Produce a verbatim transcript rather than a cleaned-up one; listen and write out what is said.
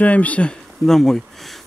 Возвращаемся домой.